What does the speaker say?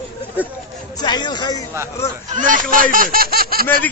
تحية لخي ملك اللايفات، ملك.